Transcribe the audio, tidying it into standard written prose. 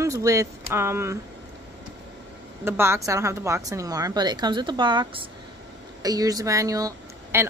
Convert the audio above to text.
Comes with the box. I don't have the box anymore, but it comes with the box, a user manual, and